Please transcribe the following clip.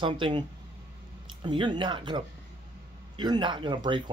Something, I mean, you're not gonna break one.